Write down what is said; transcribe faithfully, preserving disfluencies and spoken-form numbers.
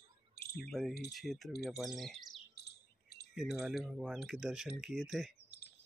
बरही क्षेत्र भी अपन ने इन वाले भगवान के दर्शन किए थे।